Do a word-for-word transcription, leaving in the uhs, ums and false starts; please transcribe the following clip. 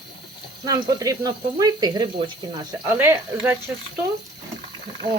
Нам потрібно помити грибочки наші, але зачасто. О,